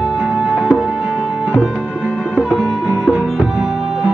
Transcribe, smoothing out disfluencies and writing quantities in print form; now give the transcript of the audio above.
(no speech)